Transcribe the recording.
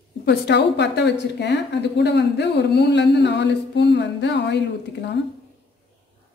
இப்போ ஸ்டவ் பற்ற வச்சுருக்கேன். அது கூட வந்து ஒரு 3லேருந்து 4 ஸ்பூன் வந்து ஆயில் ஊற்றிக்கலாம்.